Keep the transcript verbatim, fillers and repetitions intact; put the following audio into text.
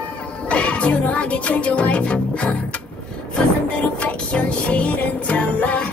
You know I can change your life, huh? 세상들은 fake, 현실은 달라.